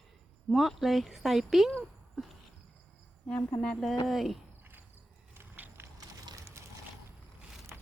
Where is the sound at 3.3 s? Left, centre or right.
Left.